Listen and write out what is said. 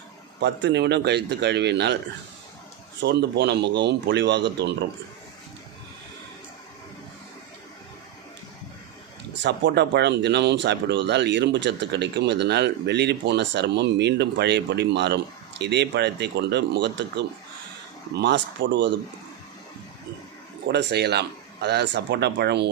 10 நிமிடம் கழித்து கழுவினால் சோர்ந்து போன முகமும் பொலிவாக தோன்றும். சப்போட்டா பழம் தினமும் சாப்பிடுவதால் இரும்பு சத்து கிடைக்கும். இதனால் வெளிரி போன சருமம் மீண்டும் பழையபடி மாறும். இதே பழத்தை கொண்டு முகத்துக்கு மாஸ்க் போடுவது கூட செய்யலாம். அதாவது சப்போட்டா பழம்.